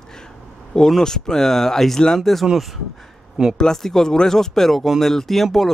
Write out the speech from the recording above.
Unos aislantes, unos como plásticos gruesos, pero con el tiempo